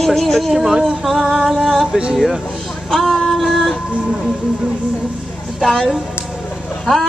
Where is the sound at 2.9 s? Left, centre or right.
Centre.